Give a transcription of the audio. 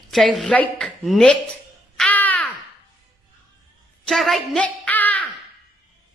Jy ruik net. Ah! Jy ruik net. Ah!